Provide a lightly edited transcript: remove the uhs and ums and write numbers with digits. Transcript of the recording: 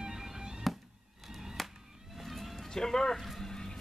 Timber.